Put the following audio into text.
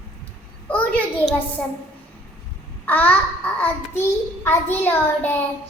ഒരു ദിവസം അതിലൂടെ.